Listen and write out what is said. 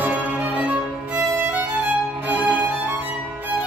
(no speech)